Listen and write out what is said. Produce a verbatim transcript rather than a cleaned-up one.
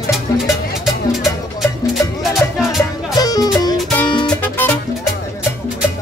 De la charanga.